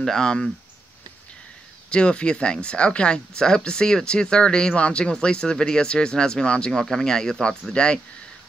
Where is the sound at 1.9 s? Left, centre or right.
Left.